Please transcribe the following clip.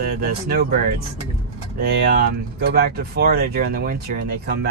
The snowbirds, they go back to Florida during the winter and they come back.